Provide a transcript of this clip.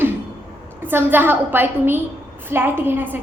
समजा हा उपाय तुम्ही फ्लॅट घेण्यासाठी.